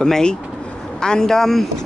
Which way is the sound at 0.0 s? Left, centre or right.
Centre.